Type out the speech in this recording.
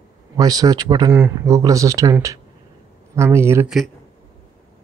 Voice search button, Google Assistant எல்லாமே இருக்குது.